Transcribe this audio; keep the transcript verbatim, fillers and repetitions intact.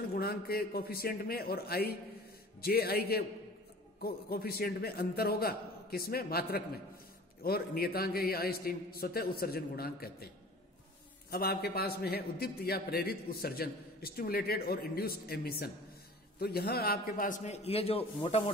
गुणांक के कोफिशिएंट में और आई जे आई के कोफिशिएंट में अंतर होगा, किसमें, मात्रक में, और नियतांक है ये आइंस्टीन स्वतः उत्सर्जन गुणांक कहते हैं। अब आपके पास में है उद्दीप्त या प्रेरित उत्सर्जन, स्टिमुलेटेड और इंड्यूस्ड एमिशन। तो यहाँ आपके पास में ये जो मोटा मोटा।